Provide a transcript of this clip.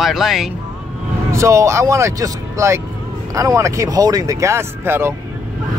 My lane. So I want to just like, I don't want to keep holding the gas pedal.